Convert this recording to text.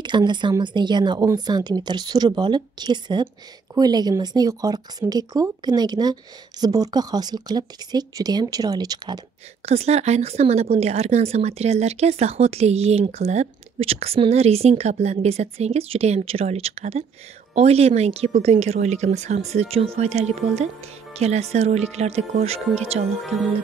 Andazamizni yana 10 santimetr surib olib, kesib, ko'ylagimizni yuqori qismiga ko'pginagina сборка hosil qilib tiksak, juda ham chiroyli chiqadi. Qizlar, ayniqsa mana bunday organza materiallarga заход li yeng qilib, uch qismini rezinka bilan bezatsangiz juda ham chiroyli chiqadi. O'ylaymanki, bugungi roligimiz ham siz uchun foydali bo'ldi. Kelasi roliklarda ko'rishgungacha Allohga omonat.